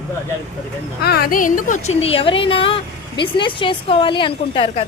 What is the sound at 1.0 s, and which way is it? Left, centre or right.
Speech, left.